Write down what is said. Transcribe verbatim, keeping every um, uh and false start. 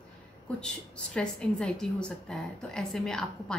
कुछ stress, anxiety हो सकता है, तो ऐसे में आपको पानी।